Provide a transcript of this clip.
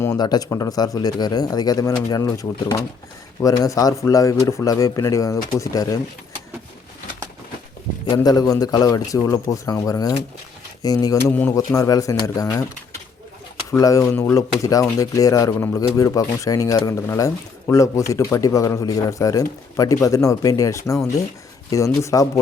வந்து அட்டாச் பண்ணுறோன்னு சார் சொல்லியிருக்காரு. அதுக்கேற்ற மாதிரி நம்ம ஜன்னல் வச்சு கொடுத்துருக்கோம். பாருங்கள், சார் ஃபுல்லாகவே வீடு ஃபுல்லாகவே பின்னாடி வந்து பூசிட்டார். எந்த அளவுக்கு வந்து கலவை அடித்து உள்ளே பூசுகிறாங்க பாருங்கள். இன்றைக்கி வந்து 3 கொத்தனார் வேலை செஞ்சு இருக்காங்க. ஃபுல்லாகவே வந்து உள்ளே பூசிட்டா வந்து கிளியராக இருக்கும் நம்மளுக்கு, வீடு பார்க்கவும் ஷைனிங்காக இருக்குன்றதுனால உள்ளே பூசிட்டு பட்டி பார்க்குறேன்னு சொல்லிக்கிறார் சார். பட்டி பார்த்துட்டு நம்ம பெயிண்டிங் அடிச்சுன்னா வந்து இது வந்து ஸ்லாப்.